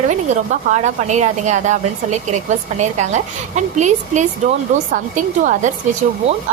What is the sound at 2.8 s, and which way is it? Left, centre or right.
A woman's voice, right.